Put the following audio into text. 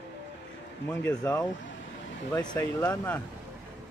Manguezal, que vai sair lá na